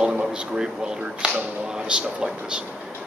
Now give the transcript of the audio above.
Him up. He's a great welder. He's done a lot of stuff like this.